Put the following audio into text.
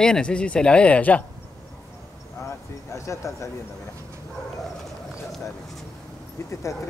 Viene, sí, se la ve de allá. Ah, sí, allá están saliendo, mirá. Allá salen. ¿Viste estas tres?